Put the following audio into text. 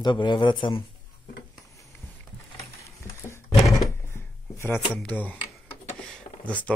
Dobra, ja wracam do stołu.